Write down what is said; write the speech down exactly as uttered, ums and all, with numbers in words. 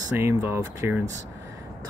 Same valve clearance.